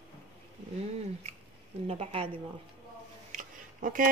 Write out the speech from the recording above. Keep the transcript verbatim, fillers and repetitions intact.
Mm, inaba caadi maaha. Okay.